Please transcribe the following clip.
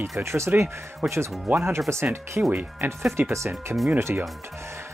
Ecotricity, which is 100% Kiwi and 50% community owned.